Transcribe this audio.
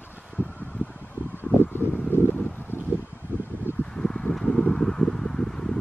(no speech)